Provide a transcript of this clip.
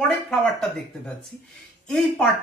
পরে ফ্লাওয়ারটা দেখতে পাচ্ছি, এই পার্ট।